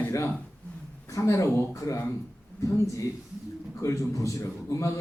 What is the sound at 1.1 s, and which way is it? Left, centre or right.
A man's voice, left.